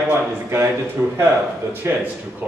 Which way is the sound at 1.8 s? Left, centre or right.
Right.